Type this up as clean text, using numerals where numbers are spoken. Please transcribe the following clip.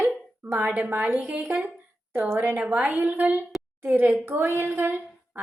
மாட மாளிகைகள், தோரண வாயில்கள், திருக்கோயில்கள்.